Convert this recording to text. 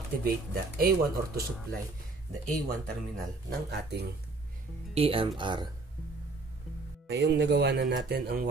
Activate the A1 or to supply the A1 terminal ng ating EMR. Ngayong nagawa na natin ang